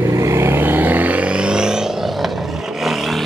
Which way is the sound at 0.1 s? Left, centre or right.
Right.